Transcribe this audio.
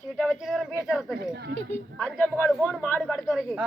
சீட்டை வச்சிருக்கிறேன் பேசுறதுக்கு. 5 முக்கால் போன மாடு கடுத்த வரைக்கும்.